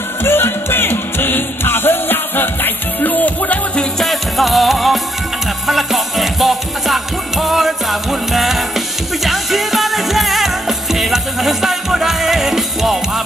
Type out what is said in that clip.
เดือนปีถึงขาเพิ่งยาวเพิ่งใหญ่ลูกผู้ใดว่าถึงใจสนองอันนั้นมันละของแขกบอกอาจารย์คุณพ่ออาจารย์คุณแม่ไปอย่างที่มาเลยแท้เทละจนทำใส่บ่ได้ว่ามา